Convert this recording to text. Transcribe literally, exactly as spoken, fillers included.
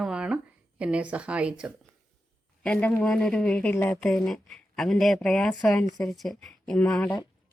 ആണ് എന്നെ സഹായിച്ചത്. എന്റെ മോനൊരു വീടില്ലാത്തതിന് അവന്റെ പ്രയാസം അനുസരിച്ച് ഈ മാഡം.